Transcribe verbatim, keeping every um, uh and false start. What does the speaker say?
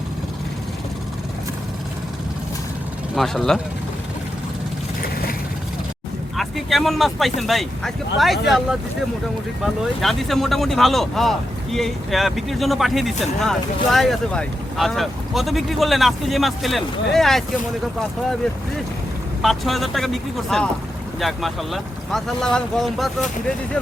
মাশাল্লাহ। আজকে কেমন মাছ পাইছেন ভাই? আজকে পাইছি, আল্লাহ দিছে মোটামুটি ভালোই। যা দিছে মোটামুটি ভালো। হ্যাঁ। কি এই আহ, বিক্রির জন্য পাঠিয়ে দিছেন? হ্যাঁ, কিছু হয়ে গেছে ভাই। আচ্ছা, কত বিক্রি করলেন আজকে যে মাছ পেলেন? এই আজকে মনে কর পাঁচ ছয় বেচছি। পাঁচ ছয় হাজার টাকা বিক্রি করছেন। হ্যাঁ। যাক মাশাল্লাহ। মাসাল্লাহ ভালো, গরম ভাত ফিরে দিছে।